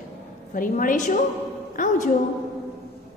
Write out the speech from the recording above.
ફરી મળીશું. આવજો.